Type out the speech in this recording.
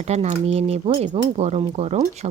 নামিয়ে নেব এবং গরম গরম।